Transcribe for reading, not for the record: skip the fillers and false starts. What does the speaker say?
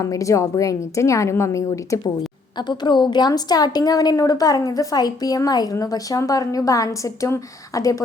മമ്മിയുടെ ജോബ് കഴിഞ്ഞിട്ട് ഞാനും മമ്മിയും കൂടിയിട്ട് പോയി. അപ്പോൾ പ്രോഗ്രാം സ്റ്റാർട്ടിങ് അവൻ എന്നോട് പറഞ്ഞത് 5 PM ആയിരുന്നു. പക്ഷെ അവൻ പറഞ്ഞു ബാൻഡ് സെറ്റും അതേപോലെ.